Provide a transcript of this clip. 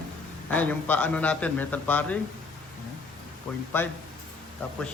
Ayan, yung paano natin, metal paring. Ayan, 0.5. Tapos